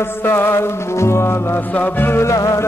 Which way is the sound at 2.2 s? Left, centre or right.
Left.